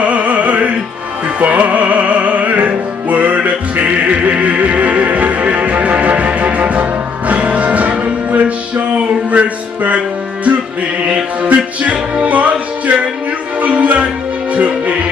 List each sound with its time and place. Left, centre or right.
0.0 s music: right